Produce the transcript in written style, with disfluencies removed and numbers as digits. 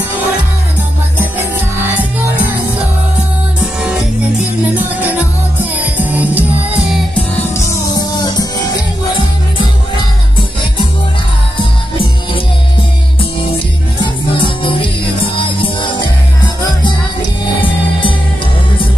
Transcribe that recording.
Enamorada, no más de pensar, corazón, de sentirme noche a noche, dueña de tu amor. Tengo el alma enamorada, muy enamorada, mi bien. Si me das toda tu vida, yo te la doy también.